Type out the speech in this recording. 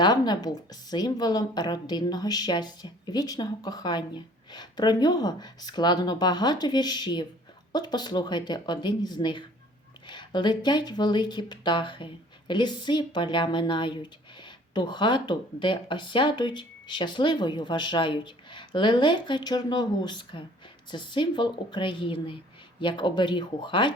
Здавна був символом родинного щастя, вічного кохання. Про нього складено багато віршів. От послухайте один із них. Летять великі птахи, ліси поля минають, ту хату, де осядуть, щасливою вважають. Лелека чорногузка – це символ України, як оберіг у хаті.